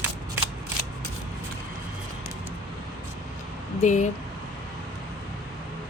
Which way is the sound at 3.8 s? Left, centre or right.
Left.